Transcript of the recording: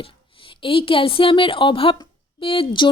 এই ক্যালসিয়ামের অভাবের জন্য।